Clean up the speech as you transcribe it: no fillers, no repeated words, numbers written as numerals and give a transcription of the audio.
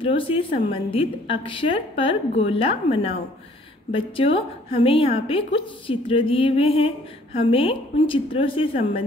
से संबंधित अक्षर पर गोला बनाओ। बच्चों, हमें यहाँ पे कुछ चित्र दिए हुए हैं, हमें उन चित्रों से संबंधित।